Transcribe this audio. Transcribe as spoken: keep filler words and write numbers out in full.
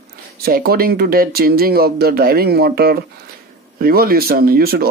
So according to that changing of the driving motor revolution, you should.